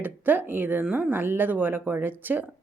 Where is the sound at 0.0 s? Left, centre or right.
Right.